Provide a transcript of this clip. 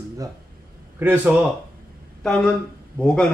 그래서 땅은 뭐가